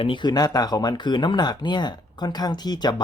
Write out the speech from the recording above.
อันนี้คือหน้าตาของมันคือน้ำหนักเนี่ยค่อนข้างที่จะ